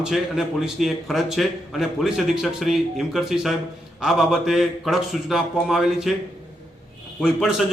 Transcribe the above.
છે અને પોલીસની એક ફરજ છે અને પોલીસ અધિક્ષક શ્રી હિમકરસિંહ સાહેબ આ બાબતે કડક સૂચના આપવામાં આવેલી છે. કોઈ પણ.